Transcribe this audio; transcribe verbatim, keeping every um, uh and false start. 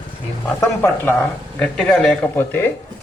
ఈ మతం పట్ల గట్టిగా లేకపోతే.